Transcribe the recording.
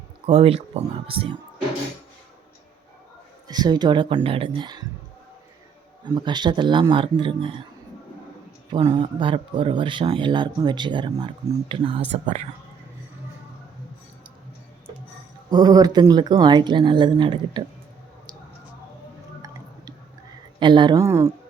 கோவிலுக்கு போங்க அவசியம். ஸ்வீட்டோடு கொண்டாடுங்க. நம்ம கஷ்டத்தெல்லாம் மறந்துடுங்க. வரப்போகிற வருஷம் எல்லாருக்கும் வெற்றிகரமாக இருக்கணுன்ட்டு நான் ஆசைப்பட்றேன். ஒவ்வொருத்தங்களுக்கும் வாழ்க்கையில் நல்லது நடக்கட்டும். எல்லோரும்.